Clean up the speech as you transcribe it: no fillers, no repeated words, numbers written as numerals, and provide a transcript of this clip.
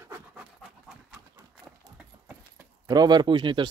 Rower później też.